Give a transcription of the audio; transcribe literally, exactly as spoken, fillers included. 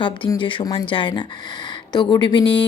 সব দিন যে সমান যায় না। তো গুড ইভিনিং।